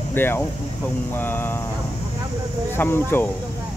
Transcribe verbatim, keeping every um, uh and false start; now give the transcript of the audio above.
Đẽo, không uh, xăm trổ.